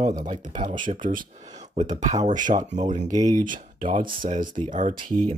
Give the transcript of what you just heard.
I like the paddle shifters. With the PowerShot mode engaged, Dodge says the RT and